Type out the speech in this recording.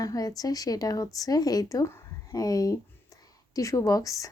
হয়েছে সেটা হচ্ছে এই তো এই টিস্যু বক্স।